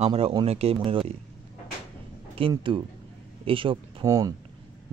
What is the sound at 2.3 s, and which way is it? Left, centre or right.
Speech, right.